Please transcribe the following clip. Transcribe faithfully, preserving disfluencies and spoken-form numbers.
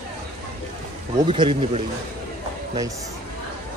वो भी खरीदनी पड़ेगी। नाइस।